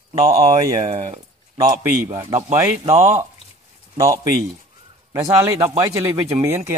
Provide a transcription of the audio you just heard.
ដកឲ្យដក2បាទ13ដកដក2ដោយសារលេខ13ជាលេខវិជ្ជមានគេ។